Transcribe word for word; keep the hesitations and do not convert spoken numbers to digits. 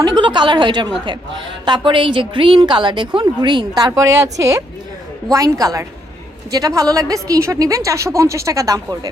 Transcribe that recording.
অনেকগুলো কালার হয় এটার মধ্যে। তারপরে এই যে গ্রিন কালার দেখুন, গ্রিন। তারপরে আছে ওয়াইন কালার। যেটা ভালো লাগবে স্ক্রিনশট নেবেন, চারশো পঞ্চাশ টাকা দাম পড়বে।